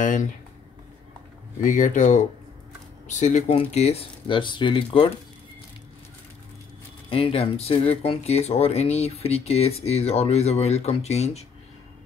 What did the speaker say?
And we get a silicone case. That's really good. Anytime silicone case or any free case is always a welcome change.